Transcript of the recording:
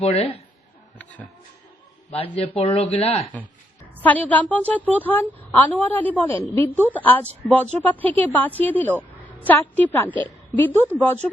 পড়ে। আচ্ছা। বাজে পড়লো কিনা। স্থানীয় গ্রাম পঞ্চায়েত প্রধান আনোয়ার আলী বলেন, বিদ্যুৎ আজ বজ্রপাত থেকে বাঁচিয়ে দিল চারটি প্রাণকে। বিদ্যুৎ বজ্র।